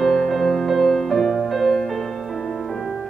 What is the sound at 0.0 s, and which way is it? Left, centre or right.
Music, centre.